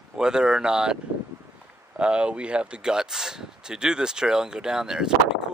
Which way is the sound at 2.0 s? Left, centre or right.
Centre.